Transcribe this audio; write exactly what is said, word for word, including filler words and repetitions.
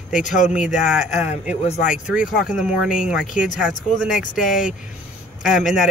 They told me that um, it was like three o'clock in the morning. My kids had school the next day, um, and that